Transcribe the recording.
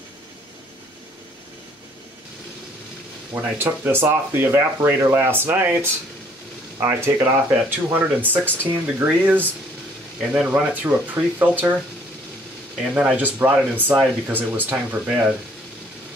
When I took this off the evaporator last night, I take it off at 216 degrees and then run it through a pre-filter, and then I just brought it inside because it was time for bed.